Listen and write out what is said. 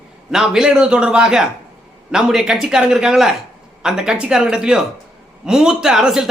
நான் விலகிறது தொடர்பாக நம்முடைய கட்சிக்காரங்க இருக்காங்களே, அந்த கட்சிக்காரங்க இடத்துலயும் மூத்த அரசியல்.